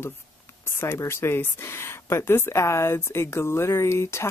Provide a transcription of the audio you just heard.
Of cyberspace. But this adds a glittery